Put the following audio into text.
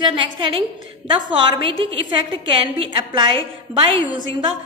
Next heading, the formative effect can be applied by using the